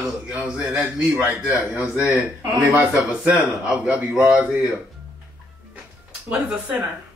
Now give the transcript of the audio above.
Look, you know what I'm saying? That's me right there. You know what I'm saying? I made myself a sinner. I be raw as hell. What is a sinner?